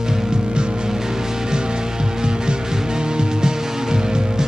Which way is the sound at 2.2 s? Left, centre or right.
Right.